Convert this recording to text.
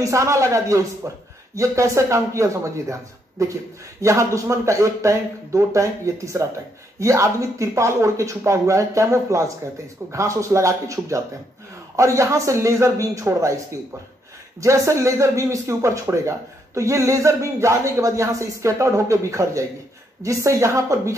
निशाना लगा दिया इस पर। ये कैसे काम किया समझिए ध्यान से। देखिए यहां दुश्मन का एक टैंक, दो टैंक, ये तीसरा टैंक। ये आदमी तिरपाल ओढ़ के छुपा हुआ है, कैमोफ्लाज कहते हैं इसको, घास उस लगा के छुप जाते हैं। और यहां से लेजर बीम छोड़ रहा है इसके ऊपर। जैसे लेजर बीम इसके ऊपर छोड़ेगा तो ये लेजर बीम जाने के बाद यहां से स्कैटर्ड होकर बिखर जाएगी, जिससे यहां पर।